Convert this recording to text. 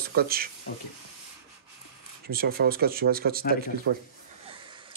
Scotch. Ok. Je me suis refait au scotch, tu vois, le scotch, tac, pile poil.